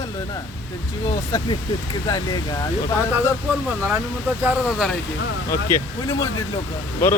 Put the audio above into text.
चाललोय ना, त्यांची व्यवस्था नीटनेटकी झाली आहे का? 5,000 कोण म्हणणार? आम्ही म्हणतो 4,000 आहे ते. कोणी मोजलीत लोक? बरोबर.